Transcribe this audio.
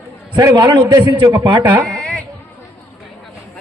సరే, వాళ్ళను ఉద్దేశించి ఒక పాట.